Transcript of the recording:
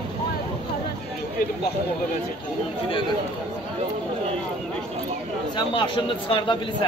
Gedib baxıb orada vəziyyətə. 12 dəqiqə. Sən maşınını çıxarda bilirsən.